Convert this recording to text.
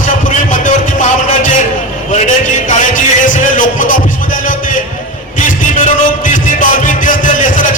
वर्षापूर्वी मध्यवर्ती महामंडळाचे बर्डेजी, काळेजी हे सगळे लोकमत ऑफिसमध्ये आले होते. तीच ती मिरवणूक, तीच ती डॉल्बी, तेच ते लेसराचे.